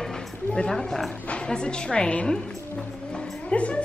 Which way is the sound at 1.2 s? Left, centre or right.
Left.